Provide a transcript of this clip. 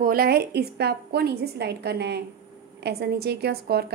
गोला है, इस पर आपको नीचे स्लाइड करना है, ऐसा नीचे की ओर स्क्रॉल।